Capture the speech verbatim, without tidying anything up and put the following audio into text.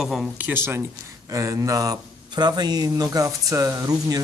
Kieszeń na prawej nogawce, również.